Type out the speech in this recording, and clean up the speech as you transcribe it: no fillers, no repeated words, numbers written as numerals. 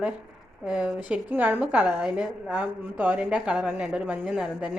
ശരിക്കും കാണുമ്പോൾ കളർ അതിന് ആ തോരന്റെ കളർ തന്നെ ഉണ്ട്, ഒരു മഞ്ഞ നിറം തന്നെ.